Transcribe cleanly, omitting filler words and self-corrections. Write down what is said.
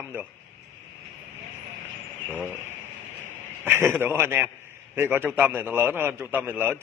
Được. Đó. Đúng không anh em? Thì có trung tâm này nó lớn hơn, trung tâm này lớn.